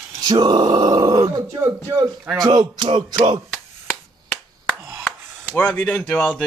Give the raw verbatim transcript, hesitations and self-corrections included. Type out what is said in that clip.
Chug! Chug, chug, chug. Hang on. Chug, chug, chug. Whatever you don't do, I'll do.